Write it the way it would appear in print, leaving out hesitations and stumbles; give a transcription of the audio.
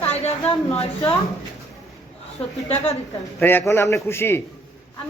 4970 টাকা দিতাম। তাই এখন আপনি খুশি? আমি।